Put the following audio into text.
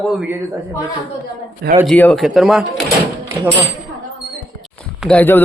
Video જોતા છે. હેડો જઈએ હવે ખેતરમાં. ગાય જો.